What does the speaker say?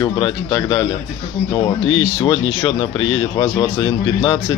Убрать и так далее. Вот. И сегодня еще одна приедет ВАЗ-2115.